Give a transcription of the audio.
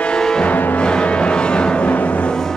(no speech)